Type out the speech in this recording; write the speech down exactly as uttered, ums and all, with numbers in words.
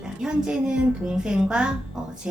현재는 동생과 어, 제